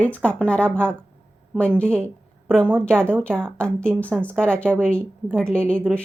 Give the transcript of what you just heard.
कापणारा भाग म्हणजे प्रमोद जाधवच्या अंतिम संस्काराच्या वेळी घडलेले दृश्य.